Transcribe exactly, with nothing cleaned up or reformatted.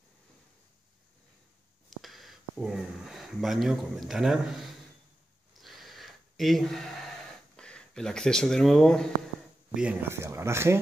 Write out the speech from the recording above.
Un baño con ventana y el acceso de nuevo bien hacia el garaje.